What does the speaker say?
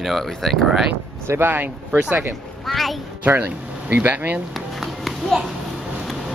You know what we think, all right? Say bye for a second. Bye. Charlie, are you Batman? Yeah.